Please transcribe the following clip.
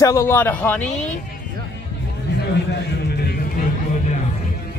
Sell a lot of honey? Yeah. You know who that gentleman is. That's where it's going down.